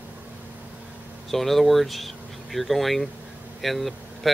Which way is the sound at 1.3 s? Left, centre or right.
Centre.